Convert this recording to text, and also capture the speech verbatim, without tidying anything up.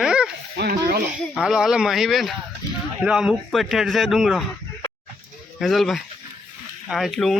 હાલો હાલો માહીબેન, જો આમ ઉપર ઠેઠ છે ડુંગરો. હેજલભાઈ, આ એટલું.